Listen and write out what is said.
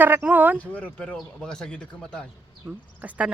Tarak mo, on. Siguro, pero baka sa gidek matay. Kasta.